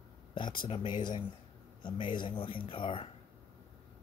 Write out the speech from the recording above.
That's an amazing, amazing looking car.